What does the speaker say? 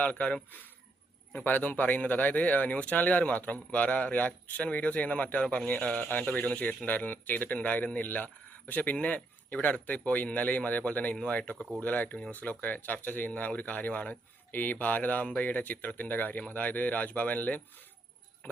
ആൾക്കാരും പലതും പറയുന്നത്, അതായത് ന്യൂസ് ചാനലുകാർ മാത്രം, വേറെ റിയാക്ഷൻ വീഡിയോ ചെയ്യുന്ന മറ്റാരും പറഞ്ഞ് അങ്ങനത്തെ വീഡിയോ ഒന്നും ചെയ്തിട്ടുണ്ടായിരുന്നില്ല. പക്ഷേ പിന്നെ ഇവിടെ അടുത്ത് ഇപ്പോൾ ഇന്നലെയും അതേപോലെ തന്നെ ഇന്നുമായിട്ടൊക്കെ കൂടുതലായിട്ടും ന്യൂസിലൊക്കെ ചർച്ച ചെയ്യുന്ന ഒരു കാര്യമാണ് ഈ ഭാരതാംബയുടെ ചിത്രത്തിന്റെ കാര്യം. അതായത് രാജ്ഭവനിൽ